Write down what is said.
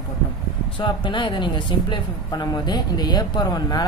போட்டோம். ஸோ அப்படின்னா இதை நீங்கள் சிம்பிளிஃபை பண்ணும்போது இந்த a power 1 மேலே.